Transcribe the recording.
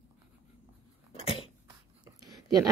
Then